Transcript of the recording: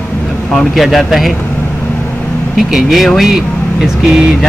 Found किया जाता है। ठीक है, ये हुई इसकी।